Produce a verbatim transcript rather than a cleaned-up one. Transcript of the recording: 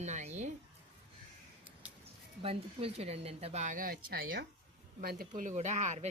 ఉన్నాయి. బంతిపూలు చూడండి ఎంత బాగా వచ్చాయో. బంతిపూలు కూడా హార్వెస్ట్.